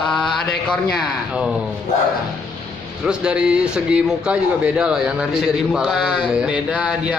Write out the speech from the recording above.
Ada ekornya. Oh. Terus dari segi muka juga beda lah ya, nanti dari segi muka juga ya. Beda, dia.